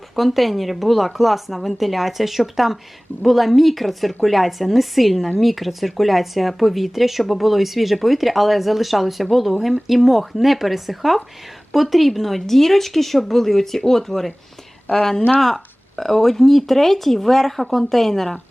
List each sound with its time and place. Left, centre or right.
0.2 s speech: centre
14.9 s speech: centre